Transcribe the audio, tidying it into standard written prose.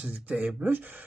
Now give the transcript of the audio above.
Ebru.